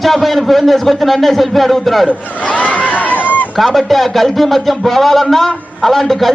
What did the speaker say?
Of అయిన phone చేసుకొచ్చి నన్నే selfie అడుగుతున్నాడు. కాబట్టి ఆ కల్తీ మద్యం పోవాలన్నా అలాంటి.